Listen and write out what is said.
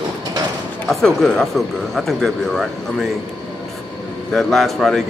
I feel good. I feel good. I think they'll be all right. I mean, that last Friday.